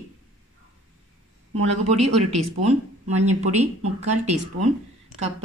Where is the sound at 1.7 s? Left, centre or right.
Centre.